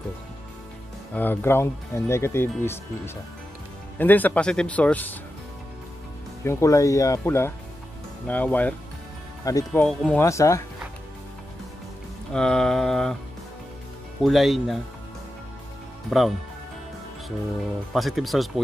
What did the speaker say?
Ko. Ground and negative is iisa. And then sa positive source, yung kulay pula na wire, dito po ako kumuha sa kulay na brown. So positive source po.